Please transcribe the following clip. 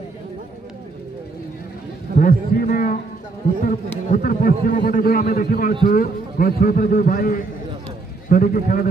ପଶ୍ଚିମ ଉତ୍ତର ପଶ୍ଚିମ ପଟେ ଯୋଉ ଆମେ ଦେଖିପାରୁଛୁ, ଗଛ ଉପରେ ଯୋଉ ଭାଇ ଚଢିକି ଖେଳ।